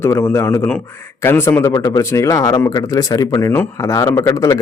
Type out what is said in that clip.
மருத்துவரை வந்து அணுகணும். கண் சம்மந்தப்பட்ட பிரச்சனைகளை ஆரம்ப கட்டத்தில் சரி பண்ணிடணும். அதை ஆரம்ப கட்டத்தில்.